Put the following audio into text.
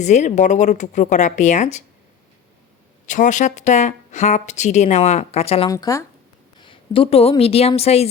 বড় বড় টুকরো করা পেঁয়াজ, 6-7টা হাফ চিড়ে নেওয়া কাঁচা লঙ্কা, দুটো মিডিয়াম সাইজ।